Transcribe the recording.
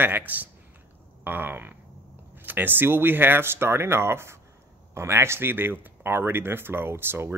Max and see what we have starting off. Actually, they've already been flowed, so we're